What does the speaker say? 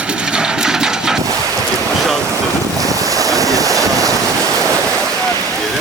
76 dönüm. Yani 76 dönüm yere.